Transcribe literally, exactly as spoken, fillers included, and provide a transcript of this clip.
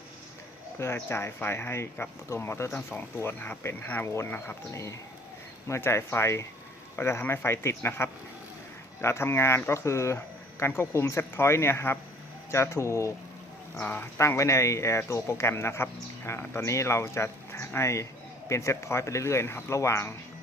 เพื่อจ่ายไฟให้กับตัวมอเตอร์ทั้ง สอง ตัวนะครับ เป็น ห้า โวลต์นะครับ ตัวนี้ เมื่อจ่ายไฟก็จะทำให้ไฟติดนะครับ แล้วทำงานก็คือการควบคุม set point เนี่ยครับ จะถูก อ่าตั้งไว้ในเอ่อตัวโปรแกรมนะครับอาตอนนี้เราจะให้เปลี่ยน set point ไปเรื่อยๆนะครับ ระหว่าง